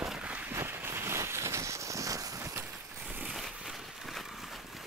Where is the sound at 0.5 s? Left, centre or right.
Right.